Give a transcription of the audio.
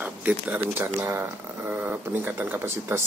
Update rencana peningkatan kapasitas.